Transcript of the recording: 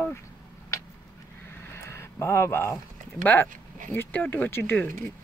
Blah, blah. But you still do what you do.